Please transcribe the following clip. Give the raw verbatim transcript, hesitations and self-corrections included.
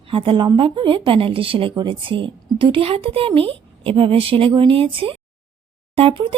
হাতা লম্বাভাবে প্যানেলটি সেলাই করেছি। দুটি হাতাতে আমি এভাবে সেলাই করে নিয়েছি। তারপর।